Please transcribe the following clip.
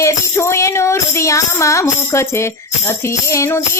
દીઠું એનું રુદિયામાં મુખ છે, નથી એનું.